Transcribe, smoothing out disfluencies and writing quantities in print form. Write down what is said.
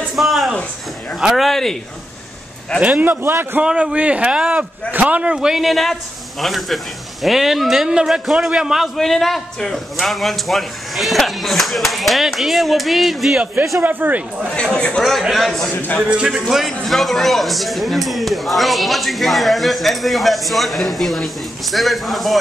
It's Miles. Alrighty. In the black corner we have Connor weighing in at 150. And in the red corner we have Miles weighing in at 2. Around 120. And Ian will be the official referee. All right, guys. Keep it clean. You know the rules. No punching, kicking, or anything of that sort. I didn't feel anything. Stay away from the boys.